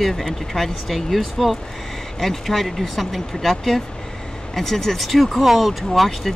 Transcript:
And to try to stay useful and to try to do something productive. And since it's too cold to wash the